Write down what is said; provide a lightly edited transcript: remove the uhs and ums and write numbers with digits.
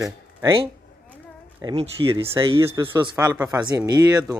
Hein? É mentira. Isso aí as pessoas falam pra fazer medo.